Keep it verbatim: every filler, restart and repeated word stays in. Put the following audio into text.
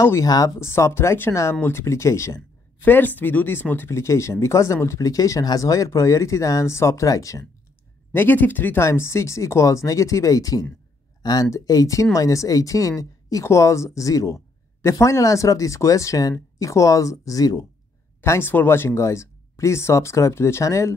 Now we have subtraction and multiplication. First we do this multiplication because the multiplication has higher priority than subtraction. Negative three times six equals negative eighteen, and eighteen minus eighteen equals zero. The final answer of this question equals zero. Thanks for watching, guys. Please subscribe to the channel.